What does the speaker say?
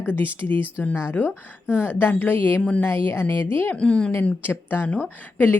దిష్టి తీస్తున్నారు. దాంట్లో ఏమున్నాయి అనేది నేను చెప్తాను. పెళ్ళి.